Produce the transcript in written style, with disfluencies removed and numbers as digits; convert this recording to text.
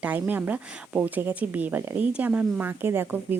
টাইমে আমরা পৌঁছে গেছি বিয়ে বাড়ি। আর এই যে আমার মাকে দেখো।